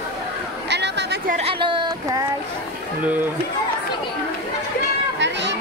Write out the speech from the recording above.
Halo Pak Fajar, halo guys. Halo. Hari ini.